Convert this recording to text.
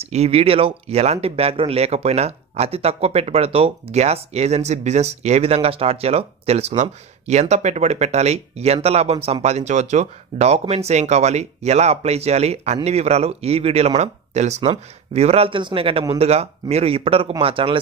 ఈ వీడియోలో ఎలాంటి బ్యాక్గ్రౌండ్ లేకపోయినా అతి తక్కువ పెట్టుబడితో gas agency business ఏ విధంగా స్టార్ట్ చేయాలో తెలుసుకుందాం. ఎంత పెట్టుబడి పెట్టాలి, ఎంత లాభం సంపాదించవచ్చు, డాక్యుమెంట్స్ ఏం కావాలి, ఎలా అప్లై చేయాలి, అన్ని వివరాలు ఈ వీడియోలో మనం తెలుసుకుందాం. వివరాలు తెలుసుకునే కంటే ముందుగా మీరు ఇప్పటివరకు మా ఛానల్